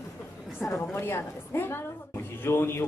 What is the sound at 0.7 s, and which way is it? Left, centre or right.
A woman's voice, left.